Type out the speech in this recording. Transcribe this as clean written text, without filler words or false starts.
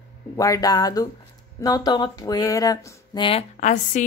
Guardado, não toma poeira, né? Assim.